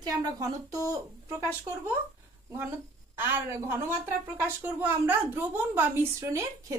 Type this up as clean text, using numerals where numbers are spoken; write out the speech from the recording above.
আমরা ঘনত্ব প্রকাশ করব, আর ঘনমাত্রা প্রকাশ করব আমরা দ্রবণ বা মিশ্রণের ক্ষেত্রে।